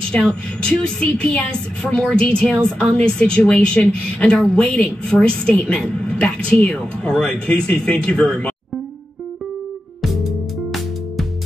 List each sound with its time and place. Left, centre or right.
0.3 s a woman's voice: left